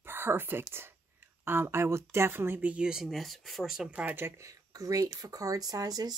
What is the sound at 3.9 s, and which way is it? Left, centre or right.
Speech, right.